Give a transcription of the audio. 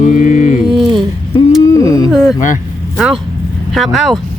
มา เอาหับเอา